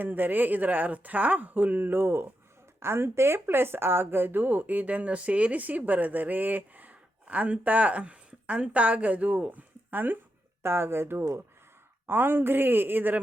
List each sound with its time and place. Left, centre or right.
0.0 s speech: right
2.8 s speech: right
10.6 s a woman's voice: right